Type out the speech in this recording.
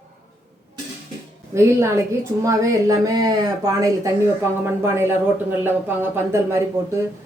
வெயில் நாளைக்கு சும்மாவே எல்லாமே பானையில் தண்ணி வைப்பாங்க, மண்பானையில் ரோட்டுங்களில் வைப்பாங்க, பந்தல் மாதிரி போட்டு.